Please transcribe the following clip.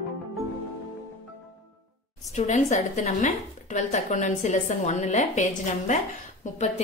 Students, அடுத்து நம்ம 12th accountancy lesson 1ல page number 30.